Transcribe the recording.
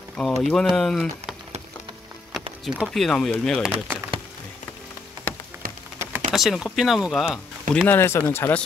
이거는 지금 커피나무 열매가 열렸죠. 네. 사실은 커피나무가 우리나라에서는 자랄 수